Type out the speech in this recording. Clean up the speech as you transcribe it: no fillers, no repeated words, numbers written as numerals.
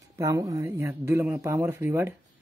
यहाँ 2 नम्बरमा palm of reward.